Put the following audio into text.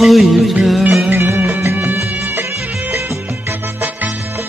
হয়ে যায়।